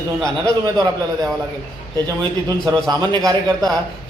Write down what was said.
राहणाराच उमेदवार आपल्याला द्यावा लागेल. त्याच्यामुळे तिथून सर्वसामान्य कार्यकर्ता.